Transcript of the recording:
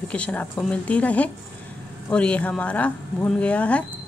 Notification आपको मिलती रहे। और ये हमारा भुन गया है।